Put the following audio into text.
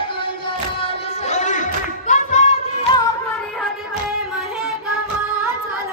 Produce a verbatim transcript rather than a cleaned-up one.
वफा की आखिरी हद पे महे कमाल।